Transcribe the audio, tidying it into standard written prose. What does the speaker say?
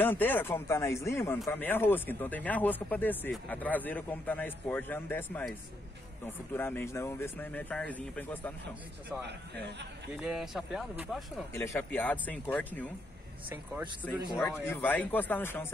Dianteira, como tá na Slim, mano, tá meia rosca, então tem meia rosca pra descer. A traseira, como tá na Sport, já não desce mais. Então futuramente nós vamos ver se nós mete um arzinho pra encostar no chão. Só. É. Ele é chapeado por baixo ou não? Ele é chapeado, sem corte nenhum. Sem corte, tudo original. sem Corte, e vai encostar no chão.